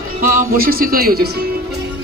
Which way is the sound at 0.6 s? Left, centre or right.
Right.